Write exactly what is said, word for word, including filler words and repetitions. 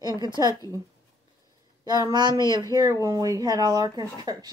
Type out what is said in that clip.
In Kentucky. Y'all remind me of here when we had all our construction.